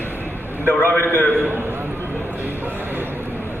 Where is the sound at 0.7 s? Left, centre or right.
Left.